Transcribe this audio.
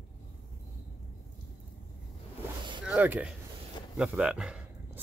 Okay, enough of that.